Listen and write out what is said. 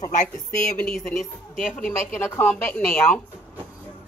From like the 70s, and it's definitely making a comeback now.